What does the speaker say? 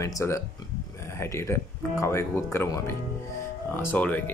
Comments වල හැටියට cover එකකුත් කරමු අපි සෝලෝ එකේ.